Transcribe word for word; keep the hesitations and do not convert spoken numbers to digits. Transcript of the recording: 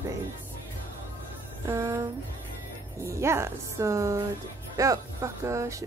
Thanks. Um, yeah, so the belt buckle should